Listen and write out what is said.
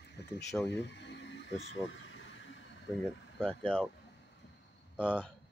I can show you. This will bring it back out.